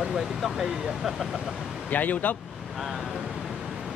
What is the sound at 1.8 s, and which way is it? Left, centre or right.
Speech, left.